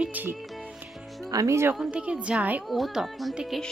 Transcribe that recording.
ঠিক। আমি যখন থেকে যাই ও তখন থেকে।